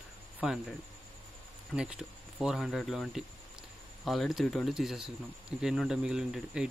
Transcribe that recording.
500. Next 400లో అంటే already 320 తీసేసుకున్నాం. ఇంకా ఎన్ని ఉంటాయి మిగిలిన?